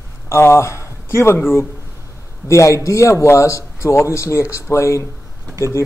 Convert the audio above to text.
Cuban group, the idea was to obviously explain the